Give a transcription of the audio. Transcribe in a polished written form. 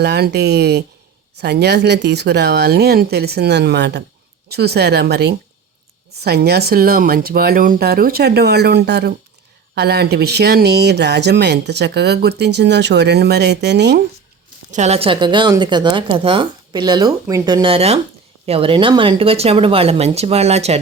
అలాంటి సన్యాసులే తీసుకురావాలని అని తెలిసిందనమాట. చూసారా మరి, సన్యాసుల్లో మంచివాళ్ళు ఉంటారు, చెడ్డవాళ్ళు ఉంటారు. అలాంటి విషయాన్ని రాజమ్మ ఎంత చక్కగా గుర్తించిందో చూడండి. మరి అయితేనే చాలా చక్కగా ఉంది కదా కథ. పిల్లలు వింటున్నారా? ఎవరైనా మన ఇంటికి వచ్చినప్పుడు వాళ్ళ మంచి వాళ్ళ చెడ్డ.